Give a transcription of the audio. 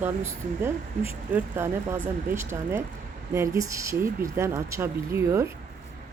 Dalın üstünde 3-4 tane, bazen 5 tane nergis çiçeği birden açabiliyor.